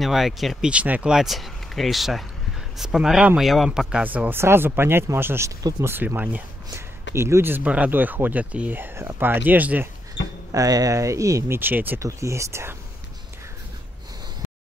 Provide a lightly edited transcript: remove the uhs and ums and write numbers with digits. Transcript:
Кирпичная кладь, крыша. С панорамы я вам показывал. Сразу понять можно, что тут мусульмане. И люди с бородой ходят, и по одежде, и мечети тут есть.